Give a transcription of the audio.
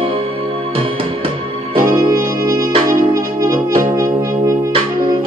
(no speech)